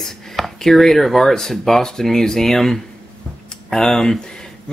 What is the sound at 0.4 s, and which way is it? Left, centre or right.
Speech, centre.